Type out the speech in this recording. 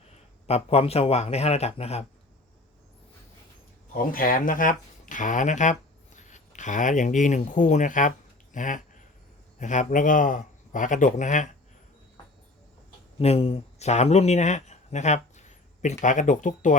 ปรับความสว่างได้ 5 ระดับนะครับ ของแถมนะครับ ขานะครับ ขาอย่างดีหนึ่งคู่นะครับนะฮะ นะครับ แล้วก็ฝากระดกนะฮะ หนึ่งสามรุ่นนี้นะฮะนะครับ เป็นฝากระดกทุกตัว